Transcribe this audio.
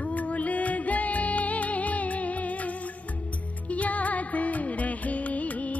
भूल गए याद रहे।